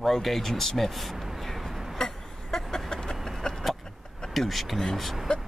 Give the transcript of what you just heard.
Rogue Agent Smith. Fucking douche canoes.